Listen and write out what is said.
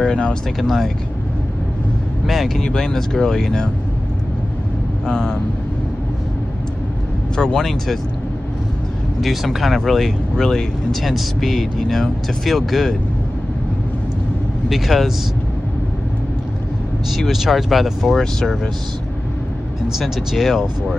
And I was thinking, like, man, can you blame this girl, you know, for wanting to do some kind of really, really intense speed, you know, to feel good? Because she was charged by the Forest Service and sent to jail for